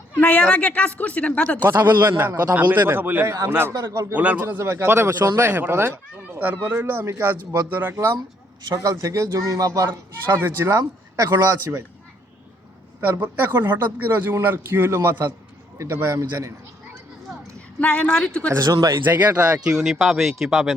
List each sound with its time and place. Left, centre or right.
0.1 s a woman's voice: left
1.8 s a man's voice: right
3.7 s speech: right
4.1 s a man's voice: centre
4.4 s a man's voice: right
8.7 s speech: right
13.0 s a man's voice: right
17.7 s a woman's voice: centre
18.6 s speech: right
19.0 s a man's voice: right
19.6 s speech: centre